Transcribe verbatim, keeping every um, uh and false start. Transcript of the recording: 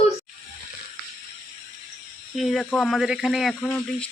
এই দেখো, আমাদের এখানে এখনো বৃষ্টি।